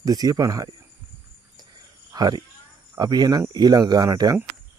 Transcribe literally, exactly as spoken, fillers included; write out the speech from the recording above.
දෙසිය පනහයි. හරි. අපි එහෙනම් ඊළඟ ගානට යන්.